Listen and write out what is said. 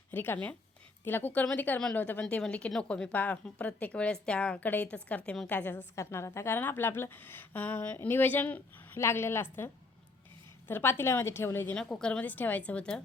रिकाम्या. तिला कुकरमध्ये कर म्हणलं होतं, पण ते म्हणले की नको, मी प्रत्येक वेळेस त्या कढईतच करते, मग त्याच्यातच करणार आता, कारण आपलं आपलं नियोजन लागलेलं असतं. तर पातेल्यामध्ये ठेवलं आहे तिनं, कुकरमध्येच ठेवायचं होतं.